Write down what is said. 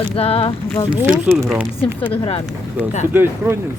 За вагу 700 грам. 700 грамів. Да, 109 крон.